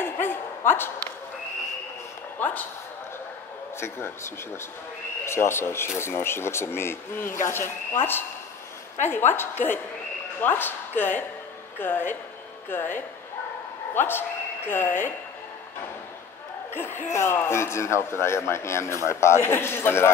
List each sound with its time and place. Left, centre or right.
0.0 s a sound: left
2.4 s a woman's voice: left
3.8 s a man's voice: left
16.7 s a man's voice: left